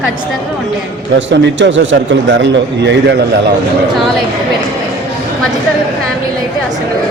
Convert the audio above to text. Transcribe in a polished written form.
ఖచ్చితంగా ఉంటాయండి. ప్రస్తుతం నిత్యావసర సరుకుల ధరలు ఈ 5 ఏళ్లలో ఎలా ఉన్నాయి? చాలా ఎక్కువ పెరిగిపోయింది. మధ్యతరగతి ఫ్యామిలీలు అయితే అసలు.